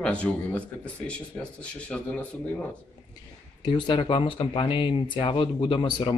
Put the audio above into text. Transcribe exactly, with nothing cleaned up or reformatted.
Mes džiaugiamės, kad jisai šis miestas šešias dainas sudainuos. Tai jūs tą reklamos kampaniją inicijavot, būdamas ir.